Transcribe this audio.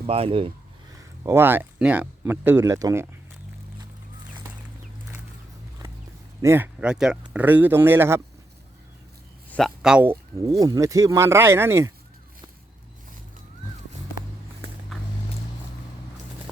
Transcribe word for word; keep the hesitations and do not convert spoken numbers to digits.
บายเลย เพราะว่าเนี่ยมันตื้นแล้วตรงเนี้ย เนี่ยเราจะรื้อตรงนี้แล้วครับ สระเก่าโอ้โหในที่มันไร่นะนี่